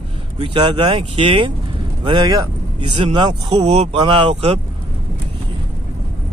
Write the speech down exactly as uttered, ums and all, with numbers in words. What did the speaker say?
O'tgandan keyin mana izimdan quvib, anavi qilib.